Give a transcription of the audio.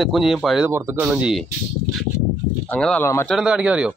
നിൽക്കുകയും ചെയ്യും, പഴയത് പുറത്തേക്ക് വെള്ളം ചെയ്യും. അങ്ങനെ തള്ളണം. മറ്റൊരെന്താ കാണിക്കാൻ അറിയോ?